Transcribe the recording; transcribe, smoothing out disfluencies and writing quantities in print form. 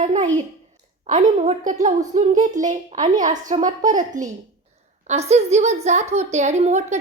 नाहीत. आणि महोत्कटला उचलून घेतले आणि आश्रमात परतली. असेच दिवस जात होते आणि महोत्कट.